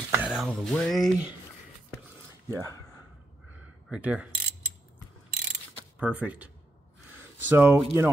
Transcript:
Get that out of the way. Yeah, right there. Perfect. So, you know,